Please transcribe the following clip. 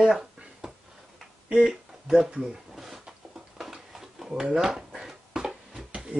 Et d'aplomb. Voilà.